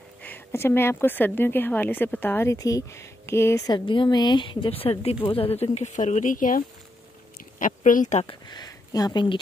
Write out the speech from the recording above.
अच्छा, मैं आपको सर्दियों के हवाले से बता रही थी कि सर्दियों में जब सर्दी बहुत ज़्यादा, तो उनके फरवरी क्या अप्रैल तक यहाँ पे।